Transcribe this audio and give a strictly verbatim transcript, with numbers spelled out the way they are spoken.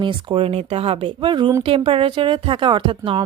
Mix করে নিতে হবে। এবার রুম টেম্পারেচারে থাকা, অর্থাৎ নর্মাল।